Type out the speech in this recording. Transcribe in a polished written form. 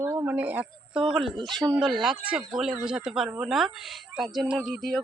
মানে এত সুন্দর লাগছে বলে বোঝাতে পারবো না, তার জন্য ভিডিও।